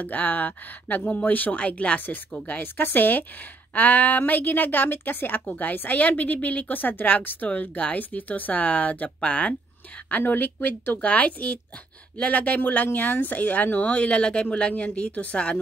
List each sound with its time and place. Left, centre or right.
0.0 s a woman's voice: left
2.6 s a woman's voice: left
5.4 s a woman's voice: left
10.0 s a woman's voice: left